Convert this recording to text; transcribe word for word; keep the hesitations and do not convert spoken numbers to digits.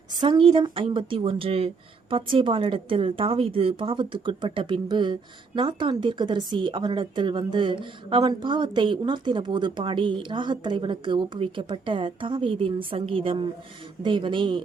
சங்கீதம் ஐம்பத்தி ஒன்று. பத்சேபாளிடத்தில் தாவீது பாவத்துக்குட்பட்ட பின்பு நாத்தான் தீர்க்கதரிசி அவனிடத்தில் வந்து அவன் பாவத்தை உணர்த்தின போது பாடி ராகத்தலைவனுக்கு ஒப்புவிக்கப்பட்ட தாவீதின் சங்கீதம். தேவனே.